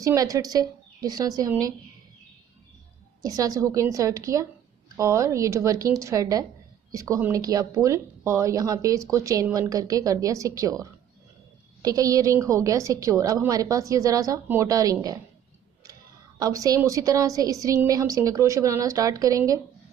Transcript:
इसी मेथड से जिस तरह से हमने इस तरह से हुक इंसर्ट किया और ये जो वर्किंग थ्रेड है इसको हमने किया पुल और यहाँ पे इसको चेन 1 करके कर दिया सिक्योर। ठीक है, ये रिंग हो गया सिक्योर। अब हमारे पास ये ज़रा सा मोटा रिंग है। अब सेम उसी तरह से इस रिंग में हम सिंगल क्रोशिया बनाना स्टार्ट करेंगे।